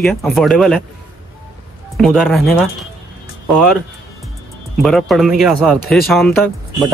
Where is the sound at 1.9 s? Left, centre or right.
Centre.